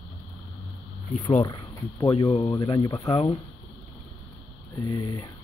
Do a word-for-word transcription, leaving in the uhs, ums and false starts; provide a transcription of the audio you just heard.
Y Flor, un pollo del año pasado. Eh,